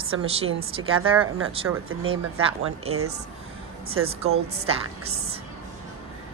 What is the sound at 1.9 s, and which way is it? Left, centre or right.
Speech, right.